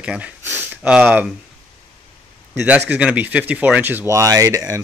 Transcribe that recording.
The desk is going to be 54 inches wide and